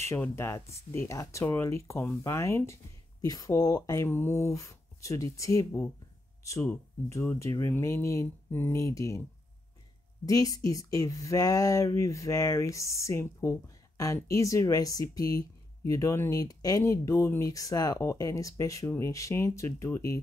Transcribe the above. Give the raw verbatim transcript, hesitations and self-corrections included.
Sure that they are thoroughly combined before I move to the table to do the remaining kneading. This is a very, very simple and easy recipe. You don't need any dough mixer or any special machine to do it.